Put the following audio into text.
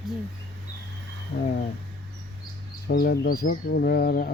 জি। হ্যাঁ, শুনলেন দর্শক, ওনার।